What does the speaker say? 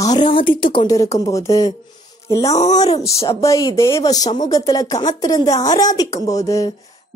ஆராதித்து கொண்டிருக்கும் போது, எல்லாரும் சபை தேவ சமூகத்துல காத்திருந்து ஆராதிக்கும் போது.